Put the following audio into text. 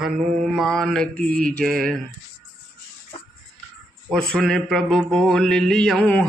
हनुमान की जय। और सुन प्रभु बोल लियऊँ।